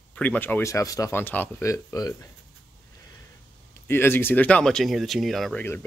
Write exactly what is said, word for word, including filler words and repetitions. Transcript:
Pretty much always have stuff on top of it, but as you can see, there's not much in here that you need on a regular